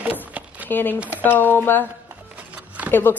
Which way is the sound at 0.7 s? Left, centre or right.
Left.